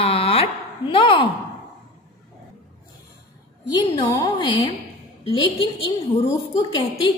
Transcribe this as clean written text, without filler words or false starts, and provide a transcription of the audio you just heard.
8, 9। ये 9 हैं, लेकिन इन हुरूफ को कहते।